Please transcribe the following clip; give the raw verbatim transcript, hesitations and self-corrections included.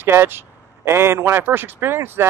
Sketch. And when I first experienced that,